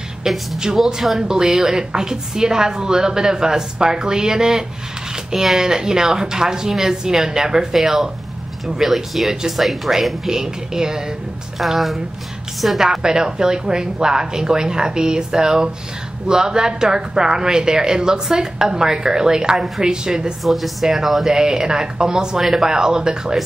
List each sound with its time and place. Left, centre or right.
1.2 s speech: centre
11.5 s speech: centre
20.4 s speech: centre
21.3 s speech: centre